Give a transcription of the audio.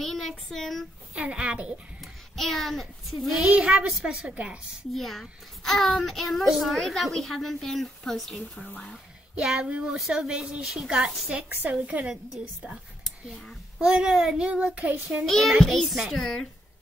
Me, Nixon. And Addie. And today we have a special guest. Yeah. And we're sorry that we haven't been posting for a while. Yeah, we were so busy she got sick, so we couldn't do stuff. Yeah. We're in a new location in my basement. Easter.